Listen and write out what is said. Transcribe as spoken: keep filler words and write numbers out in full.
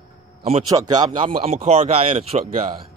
I'm a truck guy. I'm, I'm, a, I'm a car guy and a truck guy.